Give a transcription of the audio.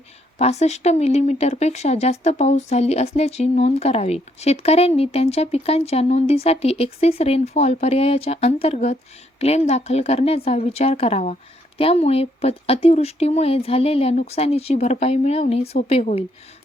65 मिलीमीटरपेक्षा जास्त पाऊस झाली असल्याची नोंद करावी. शेतकऱ्यांनी त्यांच्या पिकांच्या नोंदीसाठी एक्सेस रेनफॉल पर्यायाच्या अंतर्गत क्लेम दाखल करण्याचा विचार करावा. त्यामुळे अतिवृष्टीमुळे झालेल्या नुकसानीची भरपाई मिळवणे सोपे होईल.